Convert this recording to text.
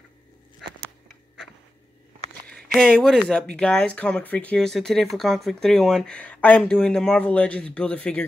Hey, what is up, you guys? Comic Freak here. So today for Comic Freak 301, I am doing the Marvel Legends Build-A-Figure.